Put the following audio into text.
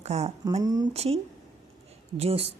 ఒక మంచి జ్యూస్.